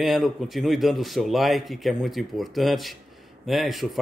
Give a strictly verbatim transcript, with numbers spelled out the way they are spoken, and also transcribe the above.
Continue dando o seu like, que é muito importante, né? Isso faz